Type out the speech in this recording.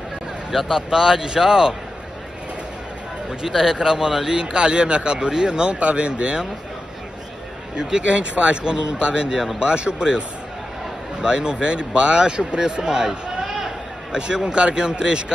Já tá tarde já, ó. O Di tá reclamando ali, encalhei a mercadoria, não tá vendendo. E o que que a gente faz quando não tá vendendo? Baixa o preço. Daí não vende, baixa o preço mais. Aí chega um cara querendo 3K.